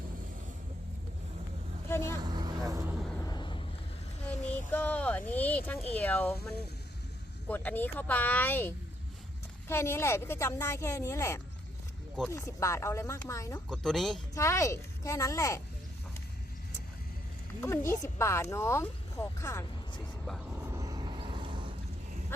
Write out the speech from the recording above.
แค่เนี้ย แค่นี้ก็นี่ช่างเอี่ยวมันกดอันนี้เข้าไป แค่นี้แหละพี่ก็จำได้แค่นี้แหละ กด 20 บาทเอาอะไรมากมายเนาะ กดตัวนี้ ใช่ แค่นั้นแหละ ก็มัน 20 บาทเนาะพอค่ะ 40 บาท